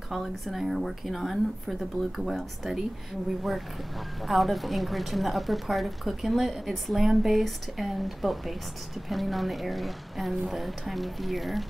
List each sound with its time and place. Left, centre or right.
0.1 s a woman's voice: centre
4.3 s a woman's voice: centre